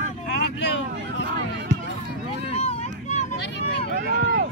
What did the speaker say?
Blue.